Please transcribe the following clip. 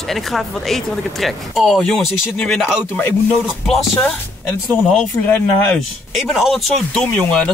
En ik ga even wat eten, want ik heb trek. Oh jongens, ik zit nu weer in de auto, maar ik moet nodig plassen. En het is nog een half uur rijden naar huis. Ik ben altijd zo dom, jongen. Dan